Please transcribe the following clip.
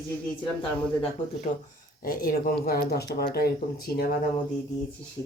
ভিজিয়ে দিয়েছিলাম, তার মধ্যে দেখো দুটো এরকম 10টা 12টা এরকম চীনা বাদামও দিয়ে দিয়েছি।